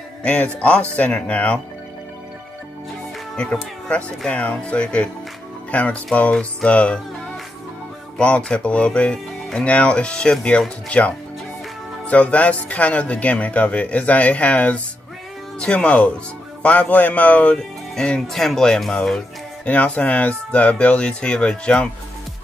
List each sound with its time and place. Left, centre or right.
0.2 s speech: centre
3.3 s speech: centre
8.2 s speech: centre